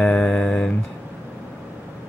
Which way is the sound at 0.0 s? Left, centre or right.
Centre.